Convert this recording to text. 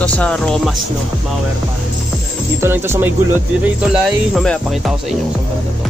Ito sa Romas, no, Mawer pa. Dito lang ito sa may gulod. Dito ito lay, mamaya pakita ko sa inyo kung saan banda to.